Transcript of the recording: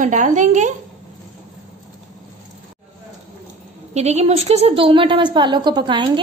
डाल देंगे। ये देखिए मुश्किल से 2 मिनट हम इस पालक को पकाएंगे।